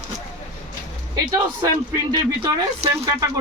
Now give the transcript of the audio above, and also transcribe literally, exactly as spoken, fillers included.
এটাও সেম প্রিন্টের ভিতরে, সেম ক্যাটাগরি।